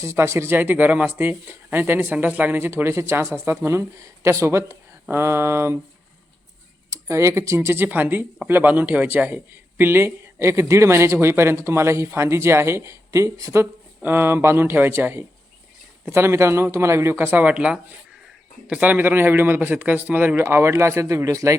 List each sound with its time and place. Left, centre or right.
0.0 s speech: right
6.9 s speech: right
13.6 s speech: right